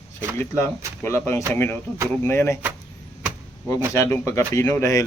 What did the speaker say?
Saglit lang, wala pang isang minuto, durog na yan eh. Huwag masyadong pagkapino dahil